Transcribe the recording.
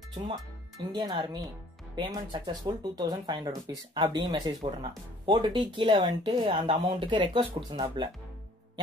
சும்மா Indian army payment successful 2500 rupees அப்படின்னு message போட்டிருந்தான். போட்டுட்டு கீழே வந்துட்டு அந்த அமௌண்ட்டுக்கு ரெக்வஸ்ட் கொடுத்துருந்தாப்புல.